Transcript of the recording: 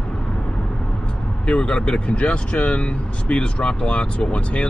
Here we've got a bit of congestion. Speed has dropped a lot, so it wants hand